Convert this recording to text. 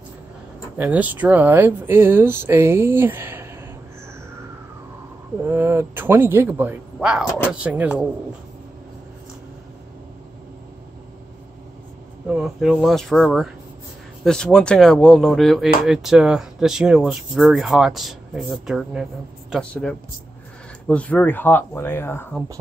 And this drive is a 20 gigabyte. Wow, that thing is old. Oh, they don't last forever. This one thing I will note, this unit was very hot. I got dirt in it. I dusted it. It was very hot when I unplugged.